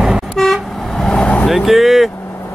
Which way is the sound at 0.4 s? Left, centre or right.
Centre.